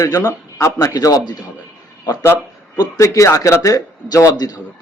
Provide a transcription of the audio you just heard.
জন্য আপনাকে জবাব দিতে হবে। অর্থাৎ প্রত্যেককে আখেরাতে জবাব দিতে হবে।